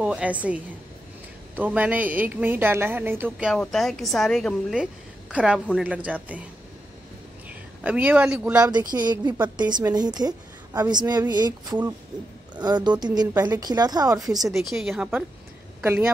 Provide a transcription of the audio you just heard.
वो ऐसे ही है। तो मैंने एक में ही डाला है, नहीं तो क्या होता है कि सारे गमले ख़राब होने लग जाते हैं। अब ये वाली गुलाब देखिए, एक भी पत्ते इसमें नहीं थे। अब इसमें अभी एक फूल 2-3 दिन पहले खिला था और फिर से देखिए यहाँ पर कलियाँ।